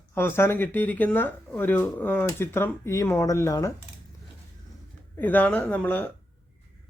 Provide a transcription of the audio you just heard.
അവസാനം കിട്ടിയിരിക്കുന്ന ഒരു ചിത്രം ഈ മോഡലിലാണ്. ഇതാണ് നമ്മൾ.